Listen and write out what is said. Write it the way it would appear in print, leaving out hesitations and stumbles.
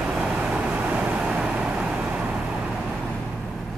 (no speech)